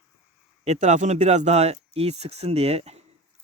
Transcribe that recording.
Etrafını biraz daha iyi sıksın diye.